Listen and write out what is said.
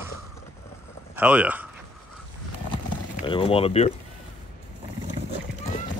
Hell yeah. Anyone want a beer?